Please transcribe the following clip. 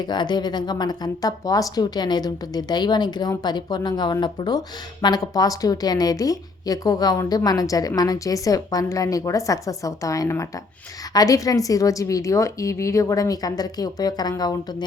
అదేవిధంగా మనకంతా పాజిటివిటీ అనేది ఉంటుంది. దైవ అనుగ్రహం పరిపూర్ణంగా ఉన్నప్పుడు మనకు పాజిటివిటీ అనేది ఎక్కువగా ఉండి మనం చేసే పనులన్నీ కూడా సక్సెస్ అవుతాయన్నమాట. అది ఫ్రెండ్స్ ఈరోజు వీడియో. ఈ వీడియో కూడా మీకు అందరికీ ఉపయోగకరంగా ఉంటుంది.